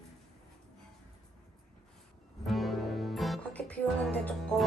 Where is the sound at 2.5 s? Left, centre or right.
Centre.